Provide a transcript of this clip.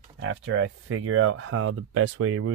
After I figure out how the best way to